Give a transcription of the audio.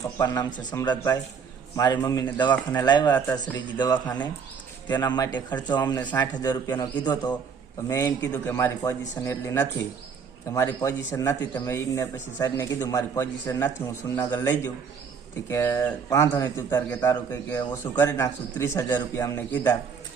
પપ્પાનું નામ છે સમ્રાટભાઈ. મારી મમ્મીને દવાખાને લાવ્યા હતા, શ્રીજી દવાખાને. તેના માટે ખર્ચો અમને 60,000 રૂપિયાનો કીધો હતો. તો મેં એમ કીધું કે મારી પોઝિશન એટલી નથી, કે મારી પોઝિશન નથી. તો મેં એમને પછી સાહેબને કીધું, મારી પોઝિશન નથી, હું સુરનગર લઈ જાઉં. તો કે વાંધો નહીં, તું તાર કે તારું કંઈ કે ઓછું કરી નાખશું. 30,000 રૂપિયા અમને કીધા.